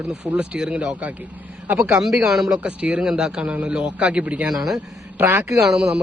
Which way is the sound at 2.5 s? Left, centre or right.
Right.